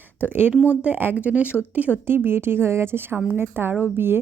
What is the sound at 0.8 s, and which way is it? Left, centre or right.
Speech, right.